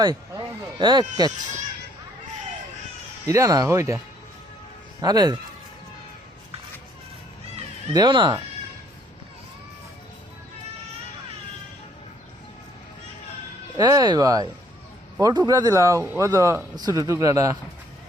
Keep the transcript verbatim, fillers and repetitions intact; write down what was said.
এক ক্যাচ। এটা না, ওইটা। আরে দেও না। এই ভাই, ও টুকরা দিলাও, ও তো ছোট টুকরাটা।